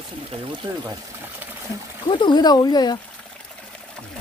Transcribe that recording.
그러니까 이거 들고 가시죠. 그것도 위에다 올려요.